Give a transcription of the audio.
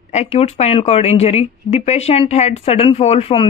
Acute spinal cord injury. The patient had sudden fall from